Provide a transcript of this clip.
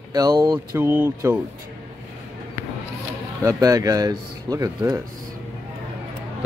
L Tool Tote. Not bad, guys. Look at this.